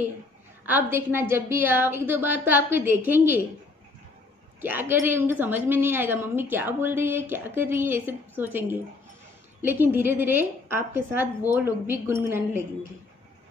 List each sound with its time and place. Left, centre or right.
0.7 s a woman's voice: centre
4.6 s a woman's voice: centre